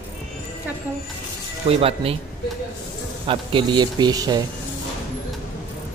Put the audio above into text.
कोई बात नहीं, आपके लिए पेश है।